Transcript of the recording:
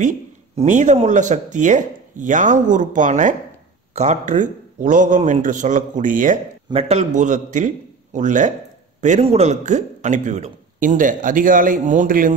மீதமுள்ள சக்தியை யாங் உறுப்பான காற்று உலோகம் என்று சொல்லக்கூடிய மெட்டல் பூதத்தில் உள்ள பெருங்குடலுக்கு அனுப்பிவிடும். இந்த அதிகாலை 3லிருந்து.